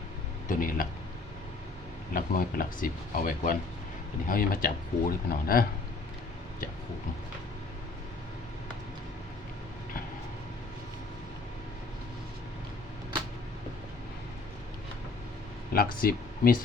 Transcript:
ตัวนี้หลักหน่วยเป็นหลักสิบเอาไว้ก่อนตอนนี้เขาจะมาจับคู่ด้วยพี่น้องนะ จับคู่ หลักสิบมี